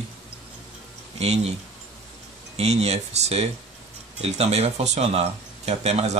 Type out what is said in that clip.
NFC, ele também vai funcionar, que é até mais.